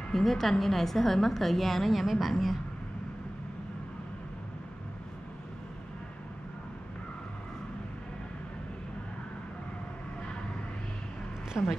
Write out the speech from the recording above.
Những cái tranh như này sẽ hơi mất thời gian đó nha mấy bạn nha. Xong rồi.